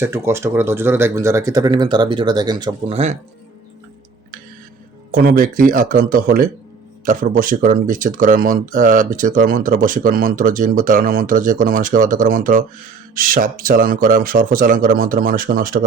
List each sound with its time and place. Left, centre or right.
0.0 s speech: centre; by 3.2 s right
5.1 s speech: right